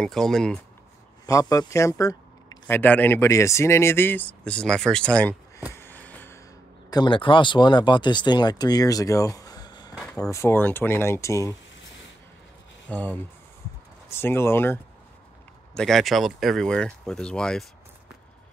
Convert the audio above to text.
Coleman pop-up camper. I doubt anybody has seen any of these. This is my first time coming across one. I bought this thing like 3 years ago or 4 in 2019. Single owner. The guy traveled everywhere with his wife.